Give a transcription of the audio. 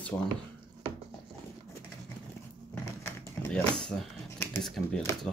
This one. And yes, this can be a little